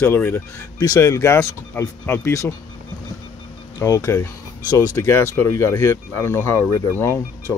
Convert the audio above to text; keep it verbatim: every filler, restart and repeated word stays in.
Accelerator. Pisa el gas al, al piso. Okay, so it's the gas pedal you got to hit. I don't know how I read that wrong. So.